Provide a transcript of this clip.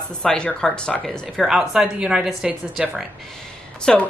the size your cardstock is. If you're outside the United States, it's different. So